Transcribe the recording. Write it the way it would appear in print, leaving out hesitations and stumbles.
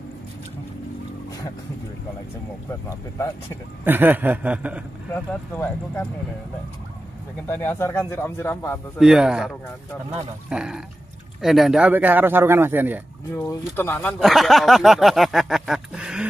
Aku duwe koleksi moped mapit aja. Rata tuwekku kan ngene, nek ngenteni asar kan siram-siram pantes sarungan. Tenan, Mas. Nah. Ndak ambek karo sarungan Mas Yan ya. Yo tenanan kok.